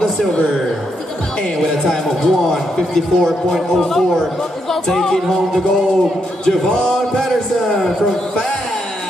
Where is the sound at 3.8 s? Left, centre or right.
Centre.